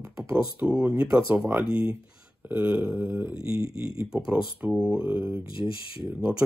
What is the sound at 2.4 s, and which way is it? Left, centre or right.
Speech, right.